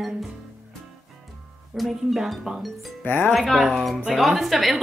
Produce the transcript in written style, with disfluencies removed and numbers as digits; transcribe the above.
And we're making bath bombs. Bath bombs. Like all this stuff. It